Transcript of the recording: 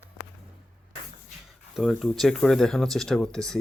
তো একটু চেক করে দেখানোর চেষ্টা করতেছি।